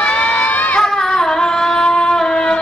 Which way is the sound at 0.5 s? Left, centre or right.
Left.